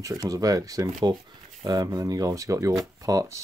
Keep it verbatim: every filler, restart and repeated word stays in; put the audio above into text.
Instructions are very simple, um, and then you've obviously got your parts.